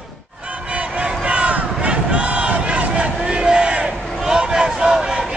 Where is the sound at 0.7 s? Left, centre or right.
Right.